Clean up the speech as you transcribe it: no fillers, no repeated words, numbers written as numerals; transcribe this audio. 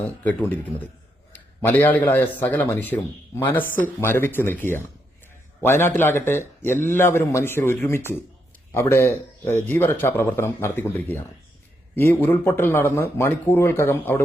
കേട്ടുകൊണ്ടിരിക്കുന്നത്. മലയാളികളായ സകല മനുഷ്യരും മനസ്സ് മരവിച്ച് നിൽക്കുകയാണ്. വയനാട്ടിലാകട്ടെ എല്ലാവരും മനുഷ്യർ ഒരുമിച്ച് അവിടെ ജീവരക്ഷാ പ്രവർത്തനം നടത്തിക്കൊണ്ടിരിക്കുകയാണ്. ഈ ഉരുൾപൊട്ടൽ നടന്ന് മണിക്കൂറുകൾക്കകം അവിടെ